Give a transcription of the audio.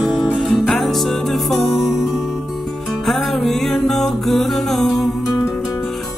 Answer the phone. Harry, you're no good alone.